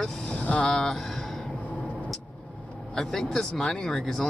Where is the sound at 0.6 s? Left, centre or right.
Centre.